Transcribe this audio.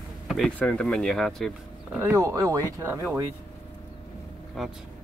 Még szerintem menjél hátrébb. Jó, jó így, nem, jó így. Hát.